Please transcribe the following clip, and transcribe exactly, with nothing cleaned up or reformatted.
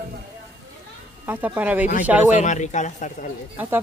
Hasta para baby Ay, shower. Pero son más ricas las zarzaletas. Hasta.